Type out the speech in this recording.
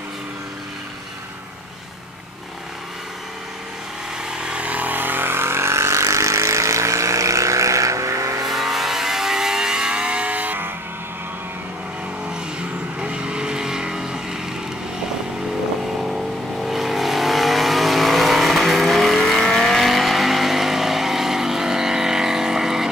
(no speech)